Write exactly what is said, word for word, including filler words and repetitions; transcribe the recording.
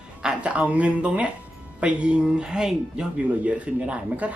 อาจจะเอาเงินตรงเนี้ยไปยิงให้ยอดวิวเราเยอะขึ้นก็ได้ มันก็